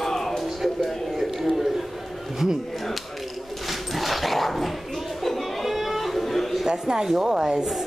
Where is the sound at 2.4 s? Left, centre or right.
Centre.